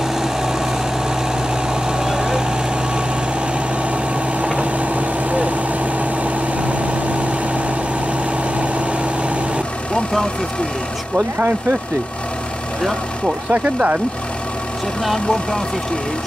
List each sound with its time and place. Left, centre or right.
1.9 s vehicle: centre
4.4 s vehicle: right
13.5 s speech: right